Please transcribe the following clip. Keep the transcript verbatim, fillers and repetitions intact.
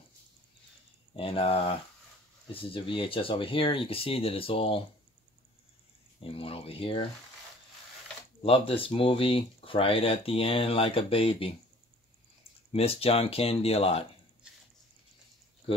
And uh, this is the V H S over here. You can see that it's all in one over here. Love this movie. Cried at the end like a baby. Miss John Candy a lot.